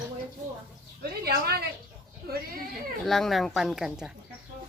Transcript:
ไม่ได้เดี๋ยวมาเลย กำลังนางปันกันจ้ะ